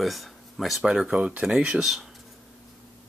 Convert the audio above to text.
With my Spyderco Tenacious.